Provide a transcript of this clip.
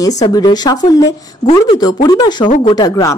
সাবিরের সাফল্যে গর্বিত পরিবার সহ গোটা গ্রাম।